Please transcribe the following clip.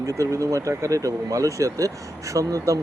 রিঙ্গিতের বিনিময়ে টাকা রেট এবং মালয়েশিয়াতে স্বর্ণের দাম।